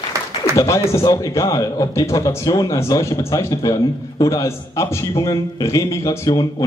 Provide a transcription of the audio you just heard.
Dabei ist es auch egal, ob Deportationen als solche bezeichnet werden oder als Abschiebungen, Remigration